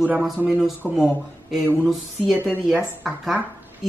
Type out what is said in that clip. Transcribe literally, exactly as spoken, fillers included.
Dura más o menos como eh, unos siete días acá. Y